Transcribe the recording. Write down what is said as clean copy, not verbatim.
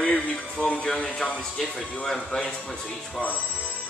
Move you perform during a jump is different. You earn bonus points for each one.